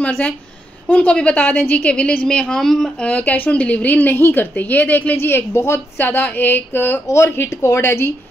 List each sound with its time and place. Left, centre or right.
0.0 s a woman's voice: left
1.9 s a woman's voice: centre
3.0 s a woman's voice: left
7.2 s speech: left